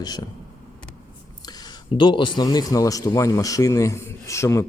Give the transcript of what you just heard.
До основних налаштувань машини, що ми